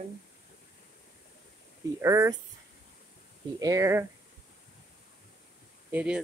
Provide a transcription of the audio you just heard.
The earth, the air, it is.